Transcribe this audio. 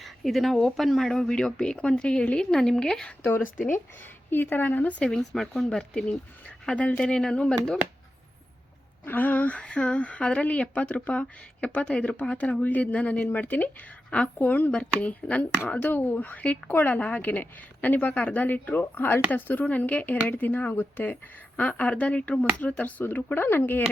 ಇದನ್ನು ಓಪನ್ ಮಾಡೋ ವಿಡಿಯೋ ಬೇಕು ಅಂದರೆ ಹೇಳಿ, ನಾನು ನಿಮಗೆ ತೋರಿಸ್ತೀನಿ. ಈ ಥರ ನಾನು ಸೇವಿಂಗ್ಸ್ ಮಾಡ್ಕೊಂಡು ಬರ್ತೀನಿ. ಅದಲ್ಲದೆ ನಾನು ಬಂದು ಅದರಲ್ಲಿ 70 ರೂಪಾಯಿ, 75 ರೂಪಾಯಿ ಆ ಥರ ಉಳ್ದಿದ್ದನ್ನ ನಾನು ಏನು ಮಾಡ್ತೀನಿ, ಹಾಕ್ಕೊಂಡು ಬರ್ತೀನಿ. ನಾನು ಅದು ಇಟ್ಕೊಳ್ಳಲ್ಲ ಹಾಗೆಯೇ. ನಾನಿವಾಗ ಅರ್ಧ ಲೀಟ್ರು ಹಾಲು ತರಿಸಿದ್ರು ನನಗೆ 2 ದಿನ ಆಗುತ್ತೆ. ಅರ್ಧ ಲೀಟ್ರು ಮೊಸರು ತರಿಸಿದ್ರು ಕೂಡ ನನಗೆ.